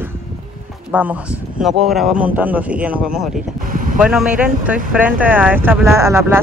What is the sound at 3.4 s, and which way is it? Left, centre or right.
Speech, right.